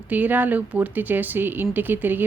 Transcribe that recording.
తీరాలు పూర్తి చేసి ఇంటికి తిరిగి.